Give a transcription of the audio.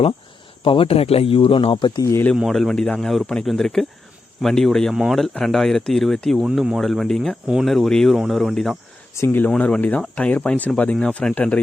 Power ட்ராக்ல euro 47 model வண்டி தாங்க விற்பனைக்கு வந்திருக்கு. வண்டியுடைய மாடல் 2021 மாடல் வண்டிங்க. ஓனர் ஒரே ஒரு ஓனர் வண்டி தான், சிங்கிள் ஓனர் வண்டி தான். டயர் பாயிண்ட்ஸ்னு பார்த்தீங்கன்னா ஃப்ரண்ட் அண்ட்